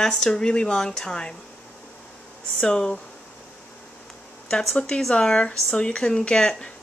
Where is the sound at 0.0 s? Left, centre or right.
Centre.